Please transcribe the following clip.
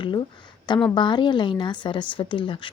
తమ భార్యలైన సరస్వతి, లక్ష్మి.